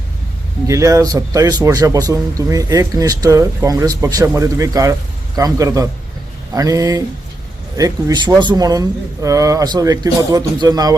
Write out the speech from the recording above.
गेल्या 27 वर्षापासून तुम्ही एकनिष्ठ काँग्रेस पक्षामध्ये तुम्ही काम करतात आणि एक विश्वासू म्हणून असं व्यक्तिमत्व तुमचं नाव.